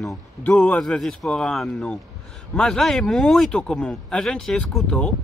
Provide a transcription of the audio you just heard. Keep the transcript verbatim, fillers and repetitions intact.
Duas vezes por ano. Mas lá é muito comum. A gente escutou.